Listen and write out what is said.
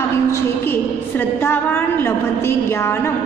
આવ્યું છે કે શ્રદ્ધાવાન લભતે જ્ઞાનમ.